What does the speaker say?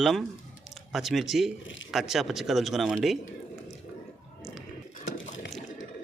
అల్లం, పచ్చిమిర్చి కచ్చా పచ్చిగా దంచుకున్నామండి.